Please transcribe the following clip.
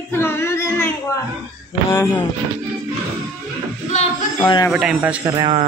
खिलौना देना एक बार। हाँ, और यहाँ पे टाइम पास कर रहे हैं।